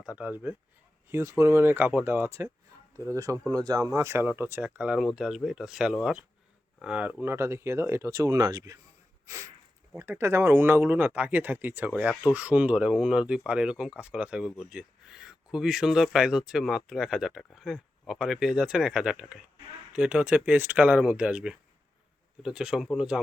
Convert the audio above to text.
হাতাটা আসবে, হিউজ পরিমাণে কাপড় দেওয়া আছে। তো এটা হচ্ছে সম্পূর্ণ জামা, স্যালোয়ারটা হচ্ছে এক কালার মধ্যে আসবে, এটা সালোয়ার। আর উনাটা দেখিয়ে দাও, এটা হচ্ছে উনা আসবে। প্রত্যেকটা জামার উনাগুলো না তাকিয়ে থাকতে ইচ্ছা করে, এত সুন্দর। এবং উনার দুই পারে এরকম কাজ করা থাকবে গর্জিয়াস, খুবই সুন্দর। প্রাইস হচ্ছে মাত্র 1000 টাকা। হ্যাঁ, অফারে পেয়ে যাচ্ছেন 1000 টাকায়। তো এটা হচ্ছে পেস্ট কালারের মধ্যে আসবে, এটা হচ্ছে সম্পূর্ণ জামা।